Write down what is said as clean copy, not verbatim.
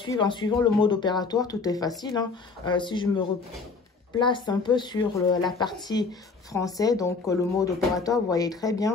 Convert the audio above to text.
En suivant le mode opératoire, tout est facile, hein. Si je me replace un peu sur la partie français, donc le mode opératoire, vous voyez très bien.